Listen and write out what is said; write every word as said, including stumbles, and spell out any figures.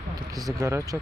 Taki zegareczek.